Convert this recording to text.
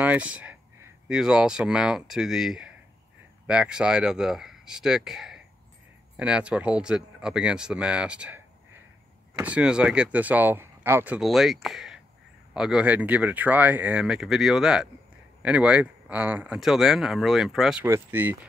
Nice. These also mount to the back side of the stick, and that's what holds it up against the mast. As soon as I get this all out to the lake, I'll go ahead and give it a try and make a video of that. Anyway, until then, I'm really impressed with the